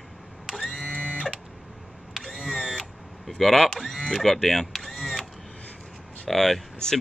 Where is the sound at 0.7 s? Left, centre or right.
Left.